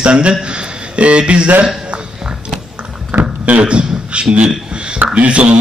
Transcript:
İstendi. Bizler Evet, şimdi düğün salonu.